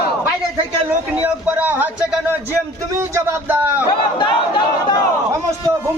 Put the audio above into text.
বাইরে থেকে লোক নিয়োগ করা হচ্ছে কেন? জিএম, তুমি জবাব দাও। সমস্ত।